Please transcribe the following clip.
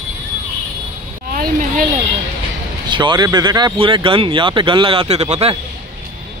लाल महल है वो। शौर्य देखा है पूरे गन, यहाँ पे गन लगाते थे, पता है?